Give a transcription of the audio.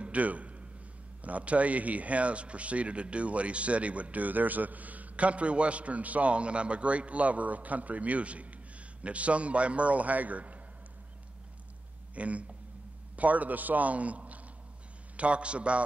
Do. And I'll tell you, he has proceeded to do what he said he would do. There's a country western song, and I'm a great lover of country music, and it's sung by Merle Haggard. In part of the song talks about